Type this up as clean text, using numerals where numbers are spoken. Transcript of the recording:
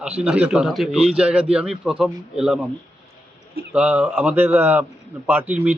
আসি না যে তা না। এই জায়গা দিয়ে আমি প্রথম এলাম আমি। তা আমাদের পার্টির।